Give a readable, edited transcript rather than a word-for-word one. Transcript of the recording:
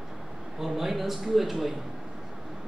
और -2hy।